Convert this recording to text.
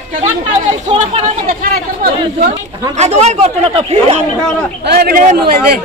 আজ ওই ঘটনাটা ফিরে। মোবাইল দে।